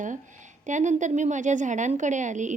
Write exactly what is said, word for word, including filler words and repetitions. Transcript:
त्यानंतर मी माझ्या झाडांकडे आली.